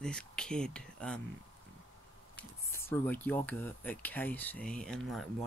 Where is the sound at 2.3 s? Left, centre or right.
Centre.